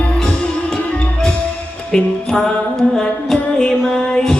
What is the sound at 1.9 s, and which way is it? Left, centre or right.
Music, centre.